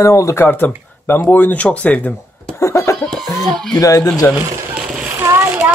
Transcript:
Oldu kartım. Ben bu oyunu çok sevdim. Günaydın canım.